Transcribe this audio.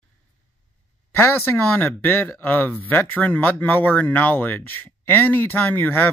Passing on a bit of veteran mud mower knowledge. Anytime you have